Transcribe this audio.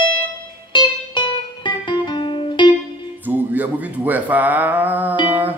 So we are moving to where? Fa.